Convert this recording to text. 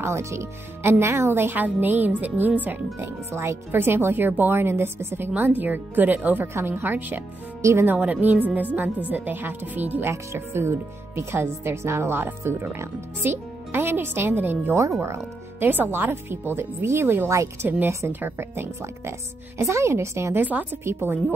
And now they have names that mean certain things. Like, for example, if you're born in this specific month, you're good at overcoming hardship. Even though what it means in this month is that they have to feed you extra food because there's not a lot of food around. See? I understand that in your world, there's a lot of people that really like to misinterpret things like this. As I understand, there's lots of people in your